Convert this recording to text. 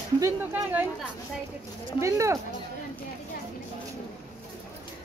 बिन्दु कहाँ गयो? बिन्दु।